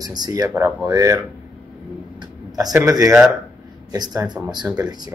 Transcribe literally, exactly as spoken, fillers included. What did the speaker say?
Sencilla para poder hacerles llegar esta información que les quiero.